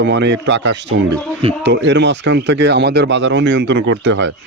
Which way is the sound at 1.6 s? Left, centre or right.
Right.